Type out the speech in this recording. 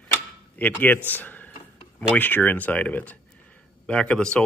It gets moisture inside of it. Back of the solar.